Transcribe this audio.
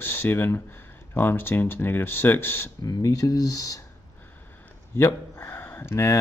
7 times 10 to the negative 6 meters. Yep. Now